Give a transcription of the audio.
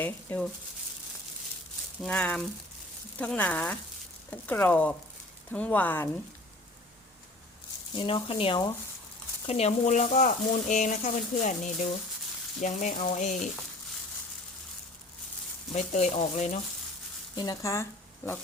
ดู งาม ทั้งหนา ทั้งกรอบ ทั้งหวาน นี่เนาะข้าวเหนียว ข้าวเหนียวมูนแล้วก็มูนเองนะคะเพื่อนๆนี่ดู ยังไม่เอาไอ้ใบเตยออกเลยเนาะนี่นะคะเรา